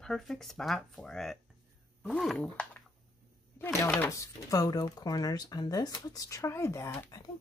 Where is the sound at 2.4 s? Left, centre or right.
Centre.